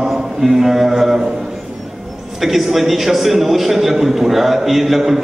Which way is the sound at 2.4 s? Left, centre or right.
Centre.